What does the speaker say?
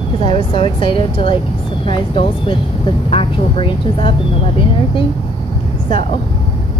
Because I was so excited to like surprise Dulce with the actual branches up and the webbing and everything. So.